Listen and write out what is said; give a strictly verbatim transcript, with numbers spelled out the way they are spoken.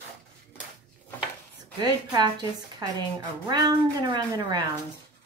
It's good practice cutting around and around and around.